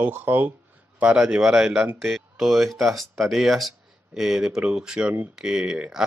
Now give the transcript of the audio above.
Know-how para llevar adelante todas estas tareas de producción que